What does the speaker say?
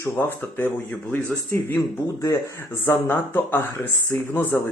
Відчував статевої близості, він буде занадто агресивно.